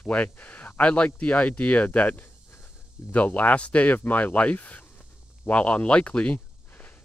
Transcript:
Way. I like the idea that the last day of my life, while unlikely,